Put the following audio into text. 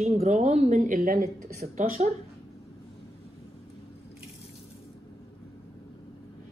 جرام من اللانت 16.